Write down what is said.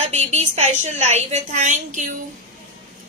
Baby special live है, thank you.